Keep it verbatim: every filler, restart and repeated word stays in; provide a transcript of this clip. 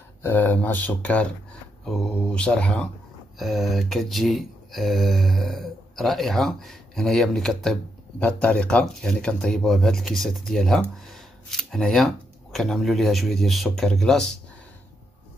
مع السكر، وصراحة كتجي رائعة. هنايا ملي كطيب بهذه الطريقة، يعني كنطيبوها بهاد الكيسات ديالها هنايا، وكنعملوا ليها شوية ديال السكر glace.